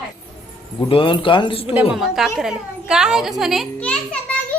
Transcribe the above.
Gooden का आणलीस तू? गुड्या मामा का करायला? का आहे ग सोने?